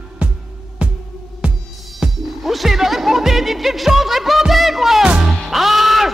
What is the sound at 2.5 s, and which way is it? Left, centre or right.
Music, centre.